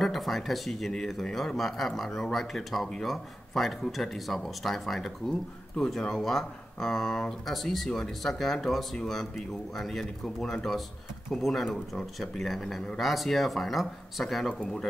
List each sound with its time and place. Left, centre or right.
0.0 s a man's voice: centre